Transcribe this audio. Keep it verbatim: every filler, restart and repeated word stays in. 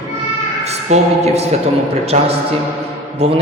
В сповіді, в святому причасті, бо вони